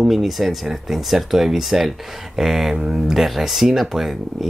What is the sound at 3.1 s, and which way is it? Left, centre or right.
Speech, centre.